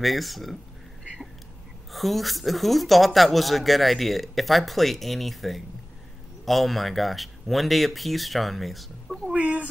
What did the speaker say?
Mason. Who thought that was a good idea? If I play anything, oh my gosh. One day a piece, John Mason. Please.